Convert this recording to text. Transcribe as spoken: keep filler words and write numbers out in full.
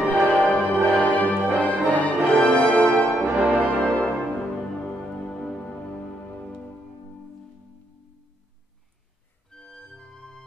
(no speech)